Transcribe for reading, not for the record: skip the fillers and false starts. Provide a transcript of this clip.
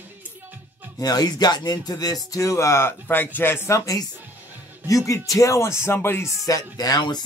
You know, he's gotten into this too. Frank Chaz. You could tell when somebody's sat down with